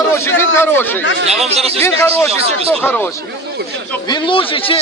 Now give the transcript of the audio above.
Хороший, він хороший. Я вам зараз Він хороший, чи хто хороший? Він лучший чи